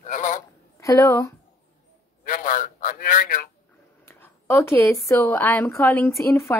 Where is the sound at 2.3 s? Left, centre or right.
Left.